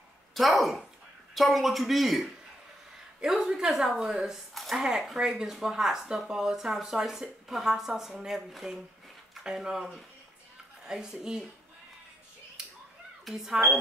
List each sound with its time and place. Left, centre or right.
0.3 s a woman's voice: centre
10.9 s speech: centre
13.3 s speech: centre